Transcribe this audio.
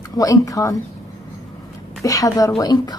وإن كان بحذر، وإن.